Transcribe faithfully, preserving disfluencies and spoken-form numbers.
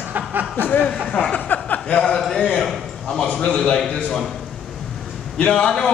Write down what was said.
God damn. I must really like this one. You know, I know.